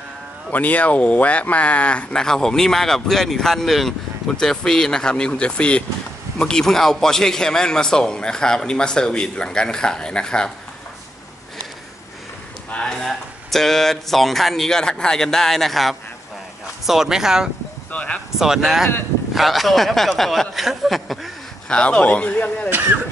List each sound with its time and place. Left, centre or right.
0.5 s speech: centre
12.7 s speech: centre
17.9 s speech: centre
18.4 s speech: centre
21.6 s speech: centre